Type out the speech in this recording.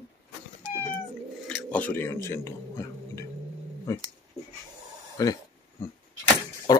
忘れんようにせんと。はい、で。はい。はいね。うん。あら。